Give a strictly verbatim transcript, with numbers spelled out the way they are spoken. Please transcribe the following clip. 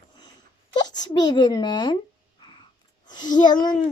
Hiçbirinin yanında.